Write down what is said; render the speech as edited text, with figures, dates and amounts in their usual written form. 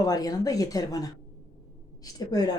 Var yanında, yeter bana. İşte böyle.